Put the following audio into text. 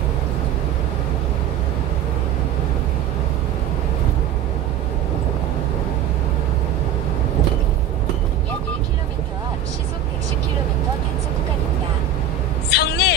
약 1km 앞 시속 110km 단속 구간입니다. 성님.